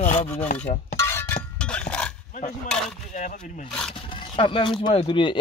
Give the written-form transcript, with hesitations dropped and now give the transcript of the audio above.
On n'a pas besoin de ça. Moi, elle n'a pas venu manger. Ah, même si moi, j'ai.